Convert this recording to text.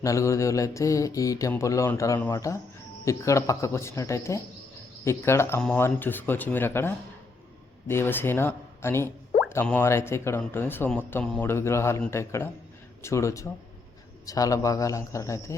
నలుగురు దేవుళ్ళు అయితే ఈ టెంపుల్లో ఉంటారనమాట. ఇక్కడ పక్కకు వచ్చినట్టయితే ఇక్కడ అమ్మవారిని చూసుకోవచ్చు మీరు. అక్కడ దేవసేన అని అమ్మవారు అయితే ఇక్కడ ఉంటుంది. సో మొత్తం 3 విగ్రహాలు ఉంటాయి ఇక్కడ చూడొచ్చు. చాలా బాగా అలంకరణ అయితే.